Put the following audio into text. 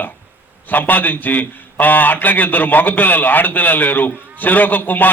సంపాదించి అట్లాగే ఇద్దరు మగపిల్లలు, ఆడపిల్లలు లేరు. చెరొక కుమారుడు.